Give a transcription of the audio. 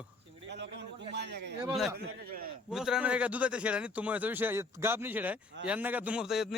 मित्रांनो, एका दुधाच्या शेळ्याने तुम्हाला विषय गाबणी शेळ्या आहे, यांना का तुम्हाला येत नाही.